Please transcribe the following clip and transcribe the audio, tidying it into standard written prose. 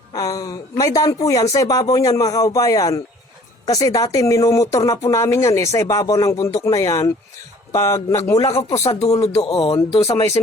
May daan po yan sa ibabaw niyan, mga kaubayan. Kasi dati minumotor na po namin yan eh, sa ibabaw ng bundok na yan. Pag nagmula ka po sa dulo doon, doon sa may